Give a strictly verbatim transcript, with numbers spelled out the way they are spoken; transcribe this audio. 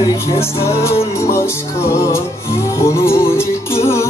Herkesten başka onu ilk.